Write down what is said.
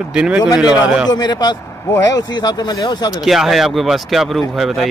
दिन में क्यों नहीं लगा रहे आप? जो मेरे पास वो है उसी हिसाब से मैं ले रहा हूँ। क्या है आपके पास, क्या प्रूफ है बताइए?